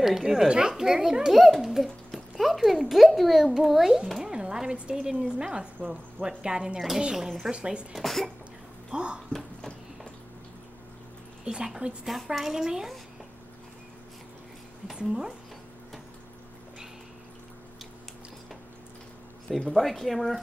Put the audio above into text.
Very good. That was good. That was good, little boy. Yeah, and a lot of it stayed in his mouth. Well, what got in there initially in the first place. Oh. Is that good stuff, Riley man? Want some more? Say bye-bye, camera.